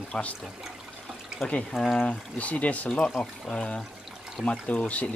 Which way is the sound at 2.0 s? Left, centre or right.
Left.